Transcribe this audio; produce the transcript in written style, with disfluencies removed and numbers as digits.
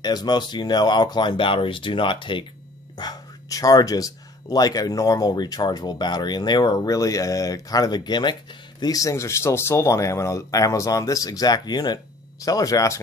As most of you know, alkaline batteries do not take charges like a normal rechargeable battery, and they were really a kind of a gimmick. These things are still sold on Amazon. This exact unit, sellers are asking